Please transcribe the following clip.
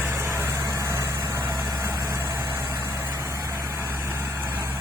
(no speech)